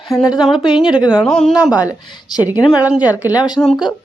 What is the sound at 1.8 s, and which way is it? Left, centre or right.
Speech, left.